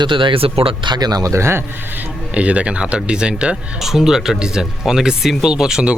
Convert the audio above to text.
যাতে দেখা গেছে প্রোডাক্ট থাকে না আমাদের। হ্যাঁ, এই যে দেখেন হাতার ডিজাইনটা সুন্দর একটা ডিজাইন, অনেকে সিম্পল পছন্দ।